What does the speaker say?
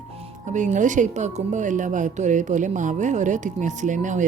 അപ്പോൾ നിങ്ങൾ ഷേപ്പാക്കുമ്പോൾ എല്ലാ ഭാഗത്തും ഒരേപോലെ മാവ് ഒരേ തിക്നെസ്സിൽ തന്നെ.